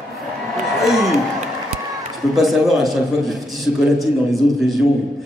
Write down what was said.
Oui. Je peux pas savoir à chaque fois que je dis chocolatine dans les autres régions.